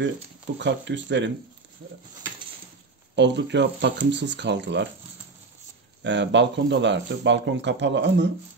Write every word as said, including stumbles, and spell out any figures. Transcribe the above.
Bu kaktüslerim oldukça bakımsız kaldılar. E, balkondalardı. Balkon kapalı ama.